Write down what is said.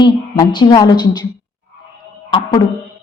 మంచిగా ఆలోచించు. అప్పుడు.